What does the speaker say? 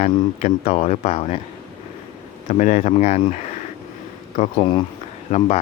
านกันต่อหรือเปล่าเนี่ย ถ้าไม่ได้ทำงาน ก็คงลำบาก